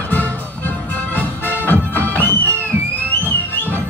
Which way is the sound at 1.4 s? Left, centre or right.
Right.